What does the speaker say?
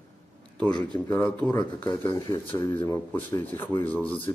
Тоже температура, какая-то инфекция, видимо, после этих выездов зацепилась.